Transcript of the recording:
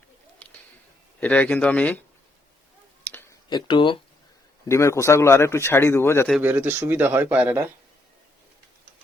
এটা কিন্তু আমি একটু ডিমের খোসাগুলো আর একটু ছাড়িয়ে দেবো, যাতে বেরোতে সুবিধা হয় পায়রাটা।